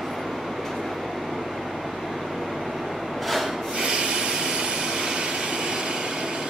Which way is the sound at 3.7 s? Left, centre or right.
Right.